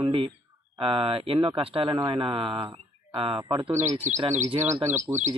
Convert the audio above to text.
ఉండి ఎన్నో కష్టాలను ఆయన పడుతూనే ఈ చిత్రాన్ని విజయవంతంగా పూర్తి.